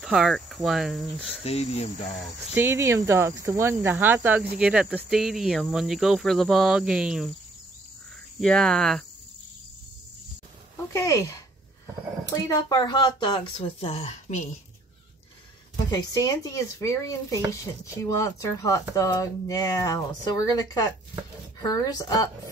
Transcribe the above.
Park ones. Stadium dogs. Stadium dogs. The hot dogs you get at the stadium when you go for the ball game. Yeah. Okay. Plate up our hot dogs with me. Okay, Sandy is very impatient. She wants her hot dog now. So we're going to cut hers up.